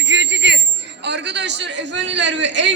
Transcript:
Ücretidir. Arkadaşlar, efendiler ve ey